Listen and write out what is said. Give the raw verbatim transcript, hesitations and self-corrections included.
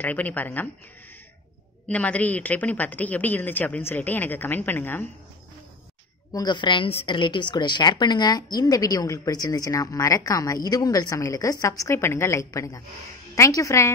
Try பண்ணி பாருங்கள். இந்த மாதிரி ட்ரை பண்ணி பார்த்துட்டு எப்படி இருந்துச்சு அப்படின்னு சொல்லிட்டு எனக்கு கமெண்ட் பண்ணுங்கள். உங்கள் ஃப்ரெண்ட்ஸ், ரிலேட்டிவ்ஸ் கூட ஷேர் பண்ணுங்கள். இந்த வீடியோ உங்களுக்கு பிடிச்சிருந்துச்சுன்னா மறக்காமல் இது உங்கள் சமையலுக்கு சப்ஸ்கிரைப் பண்ணுங்கள், லைக் பண்ணுங்கள். Thank you friends.